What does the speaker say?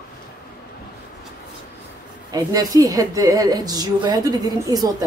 عندنا فيه هاد الجيوبه هادو اللي دايرين ايزوتير.